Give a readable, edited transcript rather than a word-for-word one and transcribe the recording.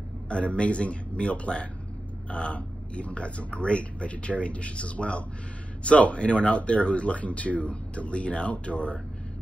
An amazing meal plan. Even got some great vegetarian dishes as well. So anyone out there who's looking to lean out or